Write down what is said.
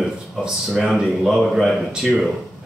Of surrounding lower grade material.